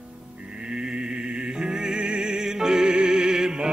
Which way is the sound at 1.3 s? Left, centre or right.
Right.